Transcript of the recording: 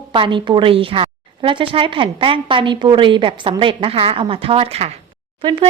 ปานีปุรีค่ะ เราจะใช้แผ่นแป้งปานีปุรีแบบสำเร็จนะคะ เอามาทอดค่ะ เพื่อน